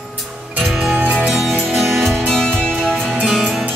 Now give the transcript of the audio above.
(no speech)